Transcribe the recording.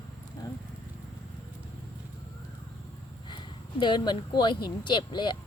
เดินเหมือนกลัวหินเจ็บเลยอะ